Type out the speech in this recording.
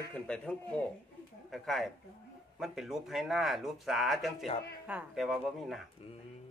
ขึ้นไปเทิงโคก คล้ายๆ มันเป็นหลุบไฮ่นา หลุบสาจังซี้ ครับ ค่ะ แต่ว่าบ่มีน้ำ